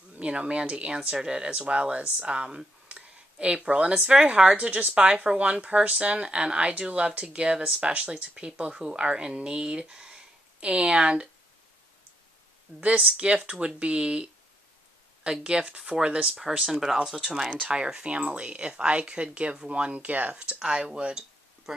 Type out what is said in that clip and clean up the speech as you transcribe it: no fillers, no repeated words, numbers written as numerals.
You know, Mandy answered it as well as April. And it's very hard to just buy for one person, and I do love to give, especially to people who are in need. And this gift would be a gift for this person, but also to my entire family. If I could give one gift, I would bring